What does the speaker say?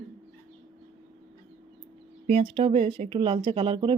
পেঁয়াজটাও বেশ একটু লালচে কালার করে।